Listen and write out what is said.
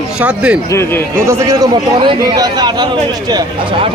7 দিন। জি। দুধ আছে কিরকম বর্তমানে? দুধ আছে 18-19টা। আচ্ছা।